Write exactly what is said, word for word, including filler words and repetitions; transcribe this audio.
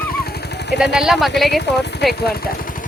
ಇದನ್ನೆಲ್ಲ ಮಗಳಿಗೆ ತೋರಿಸ್ಬೇಕು ಅಂತ.